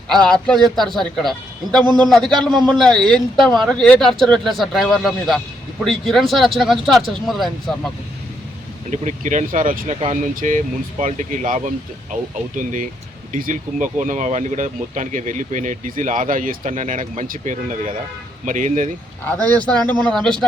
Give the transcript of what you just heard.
అట్లా చేస్తారు సార్. ఇక్కడ ఇంతకుముందు ఉన్న అధికారులు మమ్మల్ని ఎంత వరకు ఏ టార్చర్ పెట్టలేదు సార్ డ్రైవర్ల మీద. ఇప్పుడు ఈ కిరణ్ సార్ వచ్చిన కానీ టార్చర్ మొదలైంది సార్ మాకు. అంటే ఇప్పుడు కిరణ్ సార్ వచ్చిన కాడ నుంచే మున్సిపాలిటీకి లాభం అవుతుంది. డీజిల్ కుంభకోణం అవన్నీ కూడా మొత్తానికి వెళ్ళిపోయినాయి. డీజిల్ ఆదా చేస్తానని ఆయనకు మంచి పేరు ఉన్నది కదా, మరి ఏంది అది? ఆదా చేస్తారంటే మొన్న రమేష్.